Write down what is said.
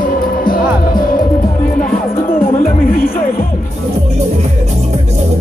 Everybody in the house, come on and let me hear you say ho.